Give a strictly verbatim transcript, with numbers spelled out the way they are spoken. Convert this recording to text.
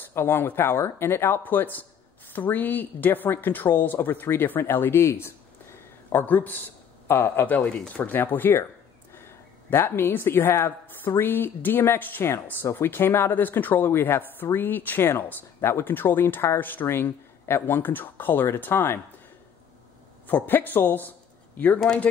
Along with power, and it outputs three different controls over three different L E Ds, or groups, uh, of L E Ds, for example here. That means that you have three D M X channels. So if we came out of this controller, we'd have three channels. That would control the entire string at one color at a time. For pixels, you're going to